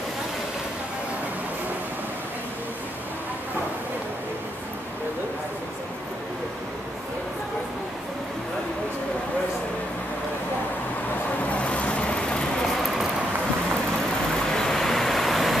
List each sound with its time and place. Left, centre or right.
11.4 s vehicle: left
14.5 s vehicle: centre